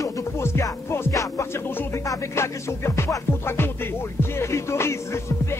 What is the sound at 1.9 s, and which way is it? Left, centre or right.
Music, left.